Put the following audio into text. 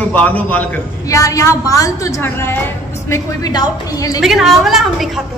बालों बाल करती है। यार यहाँ बाल तो झड़ रहा है, उसमें कोई भी डाउट नहीं है, लेकिन आंवला हम नहीं खाते।